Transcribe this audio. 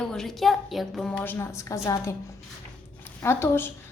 Життя, як би можна сказати. Отож.